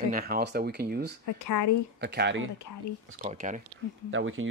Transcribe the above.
In the house that we can use. A caddy. A caddy. Called a caddy. It's called a caddy. That we can